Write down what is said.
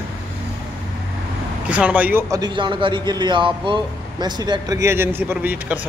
किसान भाइयों, अधिक जानकारी के लिए आप मैसी ट्रैक्टर की एजेंसी पर विजिट कर सकते।